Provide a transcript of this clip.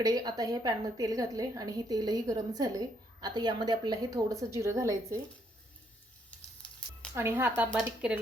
इकडे आता हे पॅनमध्ये तेल घातले आणि हे तेलही गरम झाले. आता यामध्ये आपल्याला हे थोडंसं जिरं घालायचे आणि हा आता बारीक केलेला.